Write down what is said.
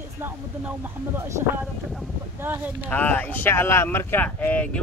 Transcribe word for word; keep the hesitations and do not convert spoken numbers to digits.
Islaam ummadana Maxamed oo shahaadatan ama Ilaahay. Ha, insha Allah. Marka.